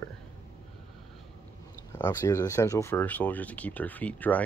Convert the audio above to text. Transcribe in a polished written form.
Obviously, it was essential for soldiers to keep their feet dry.